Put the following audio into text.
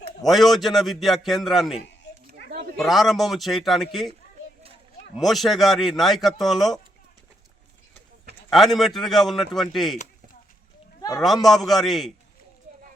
వయోజన విద్యా కేంద్రాన్ని ప్రారంభం చేయటానికి మోషే గారి నాయకత్వంలో యానిమేటర్గా ఉన్నటువంటి రాంబాబు గారి.